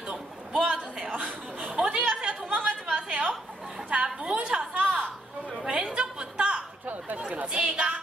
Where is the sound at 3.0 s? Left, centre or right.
Right.